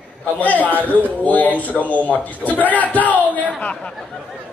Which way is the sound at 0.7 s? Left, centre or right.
Right.